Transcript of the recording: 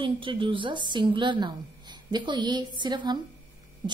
Introduce a singular noun. देखो ये सिर्फ हम